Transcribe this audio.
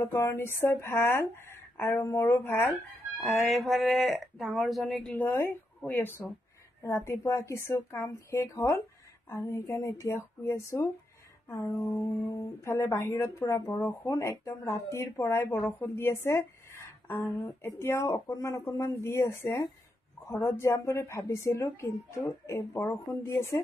আপোনালোকৰ নিশ্চয় ভাল আৰু মোৰো ভাল। আৰু এইফালে ডাঙৰজনীক লৈ শুই আছোঁ। ৰাতিপুৱা কিছু কাম শেষ হ'ল আৰু সেইকাৰণে এতিয়া শুই আছোঁ। আৰু ইফালে বাহিৰত পূৰা বৰষুণ, একদম ৰাতিৰ পৰাই বৰষুণ দি আছে আৰু এতিয়াও অকণমান অকণমান দি আছে। ঘৰত যাম বুলি ভাবিছিলোঁ, কিন্তু এই বৰষুণ দি আছে।